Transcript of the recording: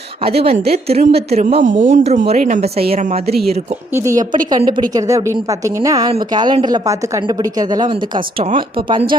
அது வந்து திரும்ப திரும்ப 3 முறை நம்ம செய்கிற மாதிரி இருக்கும். இது எப்படி கண்டுபிடிக்கிறது அப்படின்னு பார்த்தீங்கன்னா, நம்ம கேலண்டரில் பார்த்து கண்டுபிடிக்கிறதெல்லாம் வந்து கஷ்டம். இப்போ.